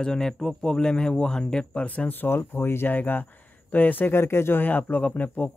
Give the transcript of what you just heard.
जो network problem है वो 100% सॉल्व हो ही जाएगा। तो ऐसे करके जो है आप लोग अपने पोको।